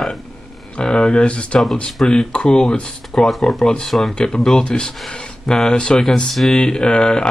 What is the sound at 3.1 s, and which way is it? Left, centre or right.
Speech, left.